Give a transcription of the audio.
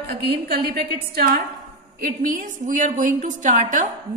Again curly bracket start. It means we are going to start a